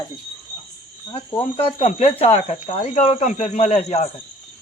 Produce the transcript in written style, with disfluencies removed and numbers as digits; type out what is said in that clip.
આ કોમકાજ કમ્પ્લીટ છે આ વખત, કારીગરો કમ્પ્લીટ મળે છે આ વખત.